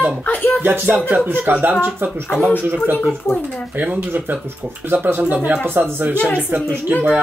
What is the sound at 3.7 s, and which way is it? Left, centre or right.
Speech, right.